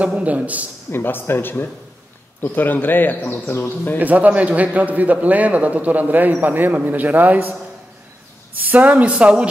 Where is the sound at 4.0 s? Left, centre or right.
Right.